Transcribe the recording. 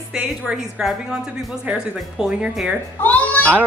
Stage where he's grabbing onto people's hair, so he's like pulling your hair. Oh my